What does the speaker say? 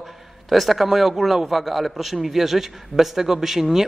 To jest taka moja ogólna uwaga, ale proszę mi wierzyć, bez tego by się nie